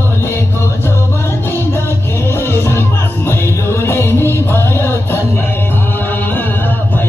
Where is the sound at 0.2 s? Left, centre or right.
Left.